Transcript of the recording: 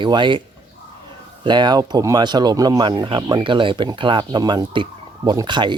ไว้ แล้วผมมาชโลมน้ำมันนะครับ มันก็เลยเป็นคราบน้ำมันติดบนไข่